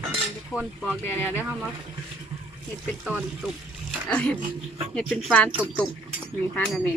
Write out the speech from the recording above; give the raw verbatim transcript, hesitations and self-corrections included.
ทุกคนปอกแดดแล้วเดี๋ยวเรามา เฮ็ดเป็นตอนตุบเอ้ย เฮ็ดเป็นฟานตุบๆนี่ฟานแบบนี้.